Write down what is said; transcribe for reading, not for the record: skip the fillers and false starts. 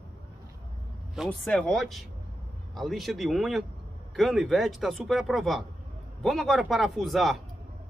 Então o serrote, a lixa de unha, canivete, tá super aprovado. Vamos agora parafusar.